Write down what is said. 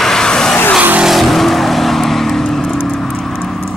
(no speech)